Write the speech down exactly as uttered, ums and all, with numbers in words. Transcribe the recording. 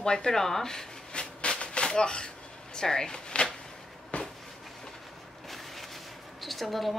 Wipe it off. Ugh, sorry. Just a little.